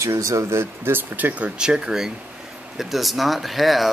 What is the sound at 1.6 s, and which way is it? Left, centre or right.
Speech, centre.